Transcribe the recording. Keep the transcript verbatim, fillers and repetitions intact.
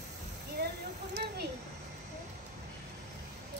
দিদার।